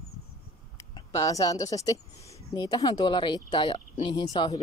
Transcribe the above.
Pääsääntöisesti. Niitähän tuolla riittää ja niihin saa hyvin.